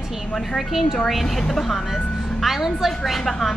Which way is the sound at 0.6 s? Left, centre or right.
Centre.